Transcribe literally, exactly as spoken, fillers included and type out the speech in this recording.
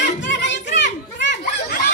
Kram, ayo kram, kram.